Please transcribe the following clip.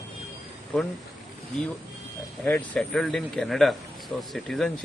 पूण he had settled in Canada, so citizenship.